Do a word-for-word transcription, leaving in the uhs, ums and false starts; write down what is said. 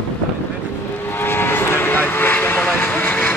Dan heb ik even.